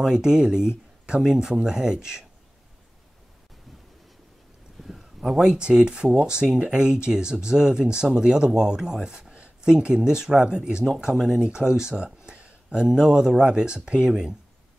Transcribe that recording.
Ideally come in from the hedge. I waited for what seemed ages, observing some of the other wildlife, thinking this rabbit is not coming any closer and no other rabbits appearing.